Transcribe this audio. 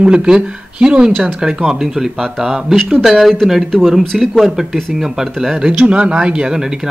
உங்களுக்கு heroine chance கிடைக்கும் அப்படின்னு சொல்லி பார்த்தா, விஷ்ணு தயாரித்து நடித்து வரும் சிலுக்குவார்பட்டி சிங்கம் படத்துல ரெஜுனா நாயகியாக நடிக்கிறாங்க.